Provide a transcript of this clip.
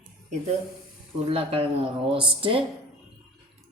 ഇത് ഉരുളക്കിഴങ്ങ് റോസ്റ്റ്.